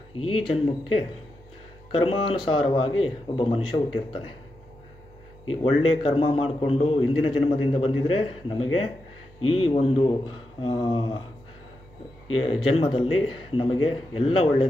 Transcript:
ಈ ಜನ್ಮಕ್ಕೆ ಕರ್ಮಾನುಸಾರವಾಗಿ ಒಬ್ಬ ಮನುಷ್ಯ ಹುಟ್ಟಿರ್ತಾನೆ. ಈ ಒಳ್ಳೆಯ ಕರ್ಮ ಮಾಡಿಕೊಂಡು ಹಿಂದಿನ ಜನ್ಮದಿಂದ ಬಂದಿದ್ದರೆ ನಮಗೆ ಈ ಒಂದು ಜನ್ಮದಲ್ಲಿ ನಮಗೆ ಎಲ್ಲ ಒಳ್ಳೆಯದು.